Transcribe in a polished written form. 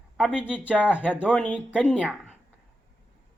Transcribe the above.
अभिजितच्या ह्या दोन्ही कन्या.